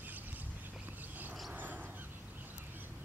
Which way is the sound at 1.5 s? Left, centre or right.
Right.